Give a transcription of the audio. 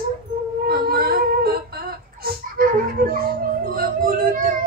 Mama, Bapak, 20.